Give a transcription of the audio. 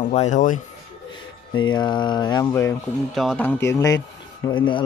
Vậy thôi. Thì em về em cũng cho tăng tiếng lên. Rồi nữa.